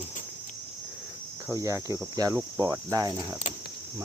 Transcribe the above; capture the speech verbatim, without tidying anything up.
เข้ายาเกี่ยวกับยาลูกปอดได้นะครับ